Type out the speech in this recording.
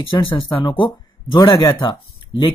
शिक्षण संस्थानों को जोड़ा गया था। लेकिन।